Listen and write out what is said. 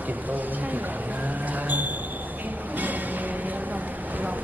กินโต้ ใช่ นะ